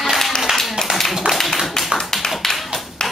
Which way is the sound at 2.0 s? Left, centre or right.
Centre.